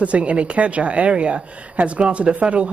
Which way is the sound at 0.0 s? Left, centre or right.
Right.